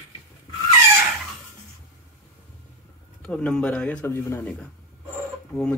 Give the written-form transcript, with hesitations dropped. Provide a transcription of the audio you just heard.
तो अब नंबर आ गया सब्जी बनाने का। वो।